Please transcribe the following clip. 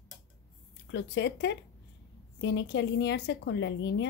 Cloth Setter tiene que alinearse con la línea.